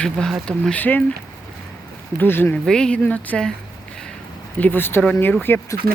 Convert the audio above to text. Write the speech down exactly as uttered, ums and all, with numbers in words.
Дуже багато машин, дуже невигідно це. Лівосторонній рух. Я б тут не